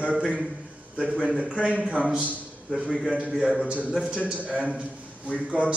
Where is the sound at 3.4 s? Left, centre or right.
Right.